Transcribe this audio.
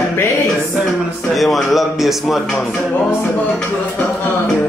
Bass. Yeah, man, log bass mad, man.